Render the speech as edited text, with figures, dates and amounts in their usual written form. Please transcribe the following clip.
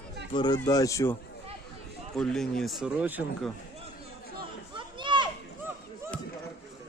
Передачу по лінії Сороченко.